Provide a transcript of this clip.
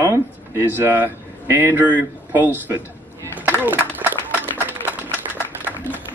Is Andrew Pulsford.